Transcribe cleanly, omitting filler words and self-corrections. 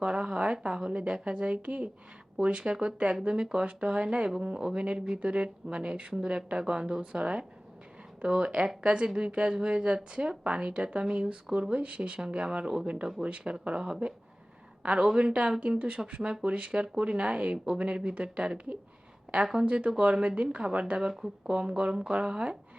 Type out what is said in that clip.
করা হয় তাহলে দেখা যায় কি পরিষ্কার করতে একদমই কষ্ট হয় না এবং ওভেনের ভিতরে মানে সুন্দর একটা গন্ধও ছড়ায়। তো এক কাজে দুই কাজ হয়ে যাচ্ছে, পানিটা তো আমি ইউজ করবই, সেই সঙ্গে আমার ওভেনটাও পরিষ্কার করা হবে। আর ওভেনটা আমি কিন্তু সবসময় পরিষ্কার করি না, এই ওভেনের ভিতরটা আর কি। এখন যেহেতু গরমের দিন, খাবার দাবার খুব কম গরম করা হয়।